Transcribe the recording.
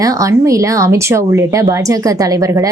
அண்மையில அமித்ஷா உள்ளிட்ட பாஜக தலைவர்களை